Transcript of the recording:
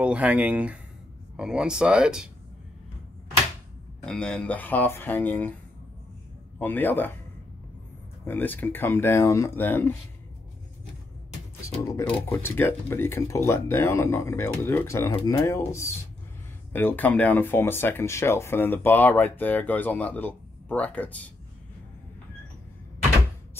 Full hanging on one side, and then the half hanging on the other. And this can come down then. It's a little bit awkward to get, but you can pull that down. I'm not going to be able to do it because I don't have nails. But it'll come down and form a second shelf, and then the bar right there goes on that little bracket.